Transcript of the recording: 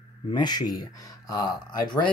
Meshi. I've read